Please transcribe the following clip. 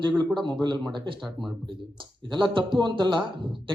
ಕೂಡ ಮೊಬೈಲಲ್ಲಿ ಮಾಡೋಕ್ಕೆ ಸ್ಟಾರ್ಟ್ ಮಾಡಿಬಿಟ್ಟಿದ್ವಿ. ಇದೆಲ್ಲ ತಪ್ಪು ಅಂತಲ್ಲ.